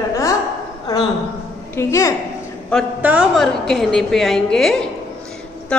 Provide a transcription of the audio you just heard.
ण, ठीक है। और त वर्ग कहने पे आएंगे। त।